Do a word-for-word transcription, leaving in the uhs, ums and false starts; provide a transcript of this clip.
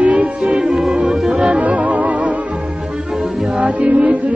Μου τρελό για τη μικρή.